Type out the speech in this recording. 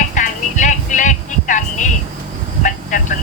ขกันนี่เลขที่กันนี่ มันจะส่วน